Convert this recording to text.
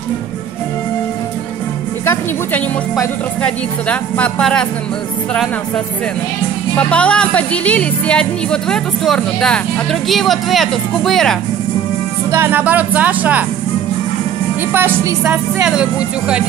И как-нибудь они, может, пойдут расходиться, да, по разным сторонам со сцены. Пополам поделились, и одни вот в эту сторону, да, а другие вот в эту, с Кубыра. Сюда, наоборот, Саша. И пошли, со сцены вы будете уходить.